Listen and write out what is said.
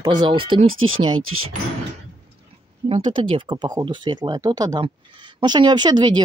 Пожалуйста, не стесняйтесь. Вот эта девка, походу, светлая, а тот Адам. Может, они вообще две девки?